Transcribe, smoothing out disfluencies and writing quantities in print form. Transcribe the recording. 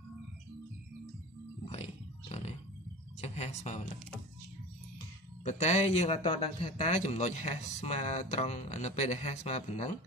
3តោះនេះអញ្ចឹង h ស្មើប៉ុណ្ណឹងប៉ុន្តែយើងអត់ទាន់ដឹងថាតើចំណុច h ស្មើត្រង់នៅពេលដែល h ស្មើប៉ុណ្ណឹង។